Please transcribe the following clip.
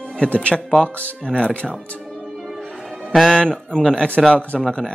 Hit the checkbox and add account. And I'm going to exit out because I'm not going to